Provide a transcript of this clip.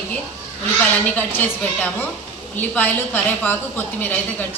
ఉల్లిపాయలు అన్నీ కట్ చేసి పెట్టాము. ఉల్లిపాయలు, కరివేపాకు, కొత్తిమీర అయితే కట్.